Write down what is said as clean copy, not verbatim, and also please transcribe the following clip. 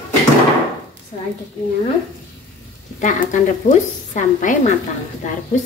Selanjutnya kita akan rebus sampai matang. Kita rebus.